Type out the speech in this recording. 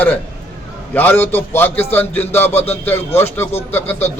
ಯಾರು ಇವತ್ತು ಪಾಕಿಸ್ತಾನ್ ಜಿಂದಾಬಾದ್ ಅಂತೇಳಿ ಘೋಷಣೆ ಕೂಗ್ತಕ್ಕಂಥ.